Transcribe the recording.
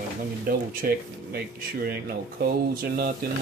Let me double check, make sure there ain't no codes or nothing.